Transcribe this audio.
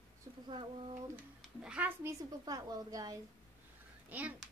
Super Flat World. It has to be Super Flat World, guys. And